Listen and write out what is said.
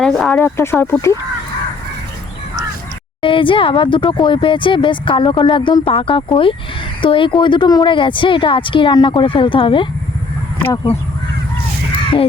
আর একটা সরপুঁটি। এই যে আবার দুটো কই পেয়েছে, বেশ কালো কালো একদম পাকা কই। তো এই কই দুটো মরে গেছে, এটা আজকেই রান্না করে ফেলতে হবে। দেখো এই।